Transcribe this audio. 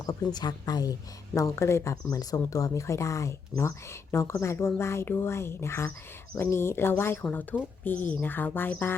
ก็เพิ่งชักไป น้องก็เลยแบบเหมือนทรงตัวไม่ค่อยได้เนาะน้องก็มาร่วมไหว้ด้วยนะคะ วันนี้เราไหว้ของเราทุกปีนะคะไหว้บ้าน